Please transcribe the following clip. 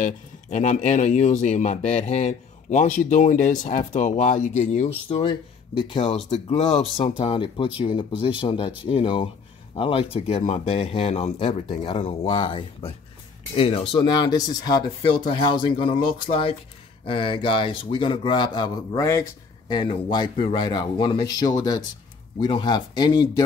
And I'm end up using my bad hand. Once you're doing this, after a while, you get used to it, because the gloves, sometimes they put you in a position that, you know, I like to get my bare hand on everything. I don't know why, but you know. So now this is how the filter housing gonna looks like. And guys, we're gonna grab our rags and wipe it right out. We want to make sure that we don't have any dirt.